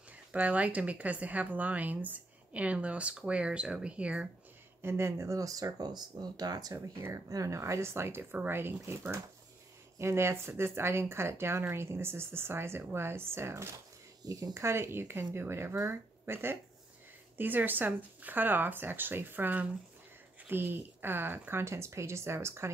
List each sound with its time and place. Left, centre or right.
0.1 s speech: centre
4.8 s speech: right
7.0 s speech: right
14.2 s speech: right
14.5 s speech: right